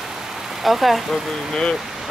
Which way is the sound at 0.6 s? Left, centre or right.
Centre.